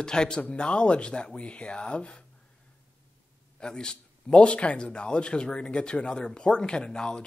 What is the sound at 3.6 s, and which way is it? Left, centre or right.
A man's voice, left.